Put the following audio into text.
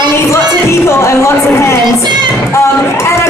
I need lots of people and lots of hands. And I